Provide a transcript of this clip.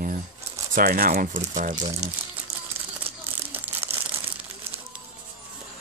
Yeah. Sorry, not 145, but.